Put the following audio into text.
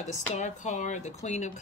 The Star card, the Queen of